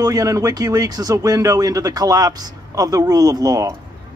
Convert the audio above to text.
Julian and WikiLeaks is a window into the collapse of the rule of law.